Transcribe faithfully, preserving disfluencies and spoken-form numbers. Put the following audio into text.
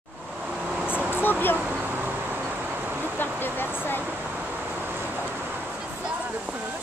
C'est trop bien, le parc de Versailles.